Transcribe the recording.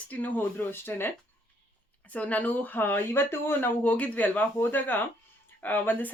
ಇನ್ನು ಹೋದ್ರು ಅಷ್ಟೇ. ಸೊ ನಾನು ಇವತ್ತು ನಾವು ಹೋಗಿದ್ವಿ ಅಲ್ವಾ, ಹೋದಾಗ ಒಂದು.